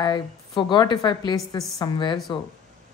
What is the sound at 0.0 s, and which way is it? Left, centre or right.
A woman's voice, centre.